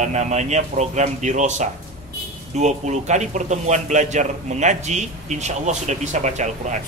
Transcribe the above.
Namanya program Dirosa. 20 kali pertemuan belajar mengaji, insya Allah sudah bisa baca Al-Quran.